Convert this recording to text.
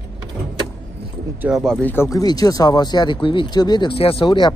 Cũng bởi vì quý vị chưa sờ vào xe thì quý vị chưa biết được xe xấu đẹp.